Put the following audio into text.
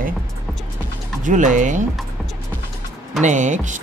July. Next.